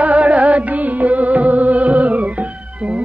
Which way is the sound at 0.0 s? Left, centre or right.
Right.